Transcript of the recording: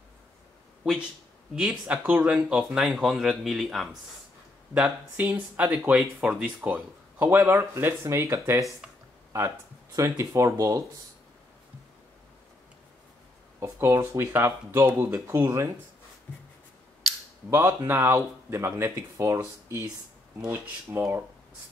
which gives a current of 900 milliamps. That seems adequate for this coil. However, let's make a test at 24 volts. Of course, we have double the current, but now the magnetic force is much more